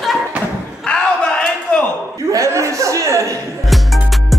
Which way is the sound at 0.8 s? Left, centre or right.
Centre.